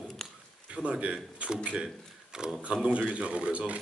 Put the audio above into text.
편하게 좋게 감동적인 작업을 해서.